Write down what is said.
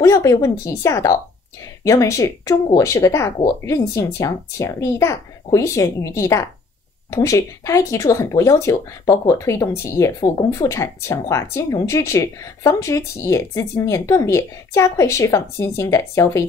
不要被问题吓到。原文是：中国是个大国，韧性强，潜力大，回旋余地大。同时，他还提出了很多要求，包括推动企业复工复产、强化金融支持、防止企业资金链断裂、加快释放新兴的消费。